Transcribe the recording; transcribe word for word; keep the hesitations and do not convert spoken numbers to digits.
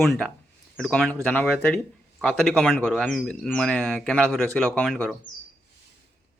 কোনটা একটু কমেন্ট করে জানাবো তাড়াতাড়ি, তাড়াতাড়ি কমেন্ট করো। আমি মানে ক্যামেরা ধরে রেখেছিলাম, কমেন্ট করো।